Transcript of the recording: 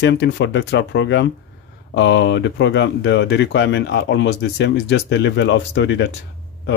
Same thing for doctoral program. The requirement are almost the same. It's just the level of study that